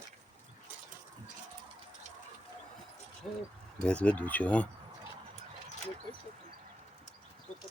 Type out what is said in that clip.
Без ведучого.